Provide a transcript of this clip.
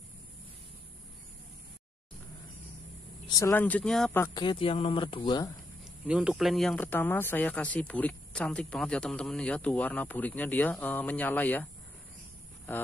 Selanjutnya paket yang nomor 2. Ini untuk plan yang pertama saya kasih burik cantik banget ya teman-teman ya. Tuh warna buriknya dia menyala ya.